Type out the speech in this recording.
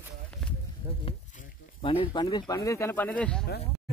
पानी पानी दे, पानी दे, त्याने पाणी दे.